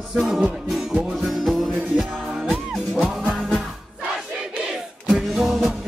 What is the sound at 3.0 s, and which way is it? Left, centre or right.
Music, centre.